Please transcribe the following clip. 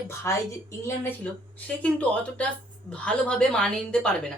ভাই যে ইংল্যান্ডে ছিল সে কিন্তু অতটা ভালোভাবে মানিয়ে নিতে পারবে না।